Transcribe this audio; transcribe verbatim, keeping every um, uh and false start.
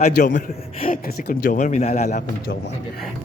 Ah, Jomar. Kasi kung Jomar, may naalala akong Jomar. Sige po.